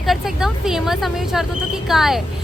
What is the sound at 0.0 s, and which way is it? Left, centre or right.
Speech, centre.